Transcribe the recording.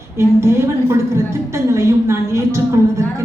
என் தேவன் கொடுக்கிற திட்டங்களையும் நான் ஏற்றுக்கொள்வதற்கு.